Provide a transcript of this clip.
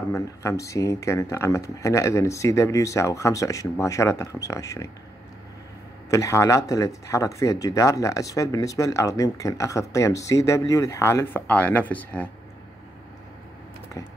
من 50 كيلو على المتر. حينئذ ال CW يساوي 25 مباشرة 25. في الحالات التي تتحرك فيها الجدار لأسفل بالنسبة للأرض يمكن أخذ قيم CW للحالة الفعالة نفسها. Okay.